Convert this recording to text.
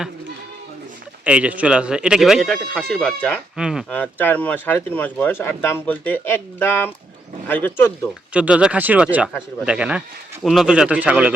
এই যে চলে আসে, এটা কি ভাই? এটা একটা খাসির বাচ্চা। হুম হুম। 4 মাস 3.5 মাস বয়স, আর দাম বলতে একদম আসবে 14। 14,000 খাসির বাচ্চা। খাসির বাচ্চা। দেখেন, হ্যাঁ, উন্নত জাতের ছাগল।